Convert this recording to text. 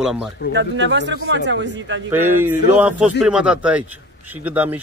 La mare. Dar dumneavoastră cum ați auzit? Adică... Păi eu am fost prima dată aici și când am ieșit.